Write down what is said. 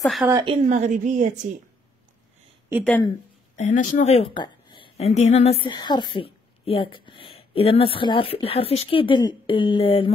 الصحراء المغربية. إذا هنا شنو غيوقع؟ عندي هنا نسخ حرفي، ياك؟ إذا النسخ الحرفي اش كيدير؟